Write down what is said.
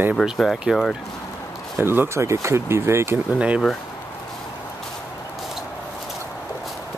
Neighbor's backyard. It looks like it could be vacant, the neighbor.